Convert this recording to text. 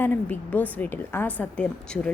Big boss വീട്ടിൽ ആ സത്യം.